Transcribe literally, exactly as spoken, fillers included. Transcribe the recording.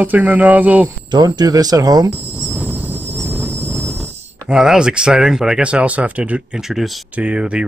Melting the nozzle. Don't do this at home. Wow, that was exciting, but I guess I also have to introduce to you the